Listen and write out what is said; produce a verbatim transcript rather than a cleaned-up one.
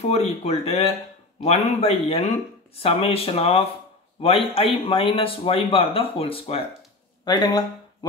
Four equal to one by n summation of yi minus y bar the whole square, ரைட்டுங்களா?